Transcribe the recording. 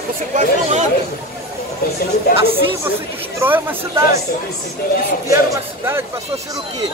Você quase não anda. Assim você destrói uma cidade. Isso que era uma cidade passou a ser o quê?